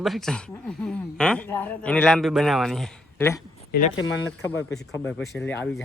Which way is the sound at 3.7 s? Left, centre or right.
Left.